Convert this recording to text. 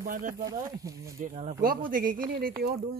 Banat ba tayo? Hindi na lang. Gwapo tigay kini dito oh.